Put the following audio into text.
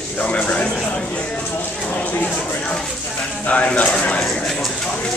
Don't memorize this thing. I'm not online tonight.